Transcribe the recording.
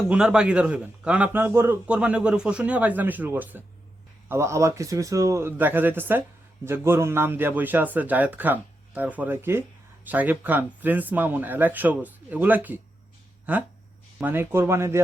গুনার ভাগীদার হইবেন, কারণ আপনার গরু কোরবানির গরু পশু নিয়ে ফাইজলামি শুরু করছে। আবার আবার কিছু কিছু দেখা যাইতেছে যে গরুর নাম দিয়া বৈশা আছে জায়েদ খান, তারপরে কি শাকিব খান, প্রিন্স মামুন, অ্যালেক্স সবুজ, এগুলা কি? হ্যাঁ, মানে কোরবানি দিয়া।